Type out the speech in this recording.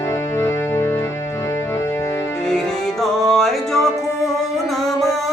হৃদয় যখন আমার।